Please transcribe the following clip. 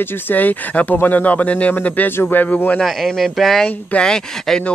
You say? I put on the knob and the name of the bitch, everyone I aim and bang, bang. Ain't no.